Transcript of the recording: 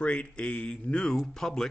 Create a new public.